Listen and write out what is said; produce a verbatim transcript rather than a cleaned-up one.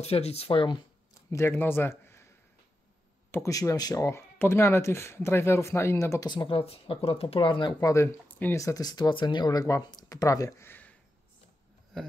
Potwierdzić swoją diagnozę, pokusiłem się o podmianę tych driverów na inne, bo to są akurat, akurat popularne układy i niestety sytuacja nie uległa poprawie.